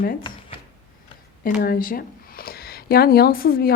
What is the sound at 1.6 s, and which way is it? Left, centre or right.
Speech, left.